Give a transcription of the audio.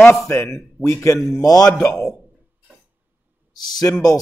Often we can model symbol